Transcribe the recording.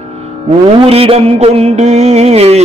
ஊரிடம் கொண்டு.